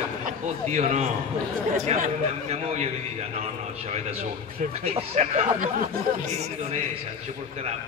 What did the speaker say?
Oddio no, mia moglie mi dice no, no, ci vai da solo. Ma che sei in Indonesia ci porterà.